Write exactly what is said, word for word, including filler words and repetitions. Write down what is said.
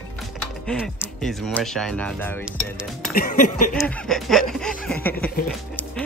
He's more shy now that we said it.